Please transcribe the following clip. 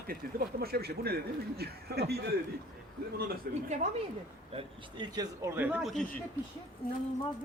Getirdi. Baktım başka bir şey. Bu ne dedim? İyi de dedi. Dedim bunu da istedim. İlk defa mı yedin? Yani işte ilk kez orada Bunu yedim. Bu ikinci. ateşte pişir, inanılmaz.